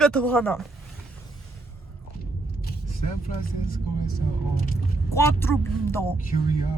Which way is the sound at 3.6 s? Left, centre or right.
Left.